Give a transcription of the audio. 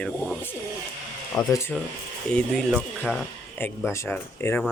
এরকম অবস্থা। অথচ এই দুই লক্ষা এক বাসার, এরা।